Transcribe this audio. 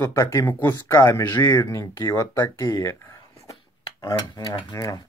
Вот такими кусками, жирненькие, вот такие.